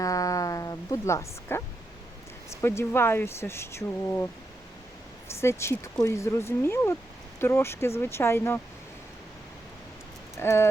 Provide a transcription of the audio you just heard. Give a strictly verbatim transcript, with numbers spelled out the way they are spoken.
Будь ласка, сподіваюся, що все чітко і зрозуміло. Трошки, звичайно,